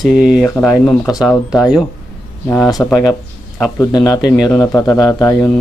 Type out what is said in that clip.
Kasi akalain mo makasahod tayo na sa pag-upload na natin, meron na pa talaga tayong.